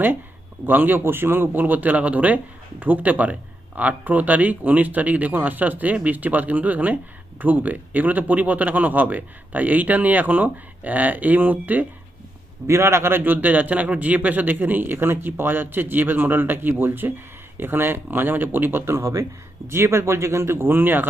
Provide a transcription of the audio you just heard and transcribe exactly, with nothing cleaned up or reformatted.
গাঙ্গেয় পশ্চিমবঙ্গ উপকূলবর্তী এলাকা ধরে ঢুকতে পারে। আঠেরো তারিখ, উনিশ তারিখ দেখুন আস্তে আস্তে বৃষ্টিপাত কিন্তু এখানে ঢুকবে। এগুলোতে পরিবর্তন এখনও হবে, তাই এইটা নিয়ে এখনও এই মুহূর্তে বিরাট আকারে জোর দেওয়া যাচ্ছে না। একটু জিএফএসে দেখে নিই এখানে কি পাওয়া যাচ্ছে, জিএফএস মডেলটা কি বলছে। এখানে মাঝে মাঝে পরিবর্তন হবে। জিএফএস বলছে কিন্তু ঘূর্ণি আকার।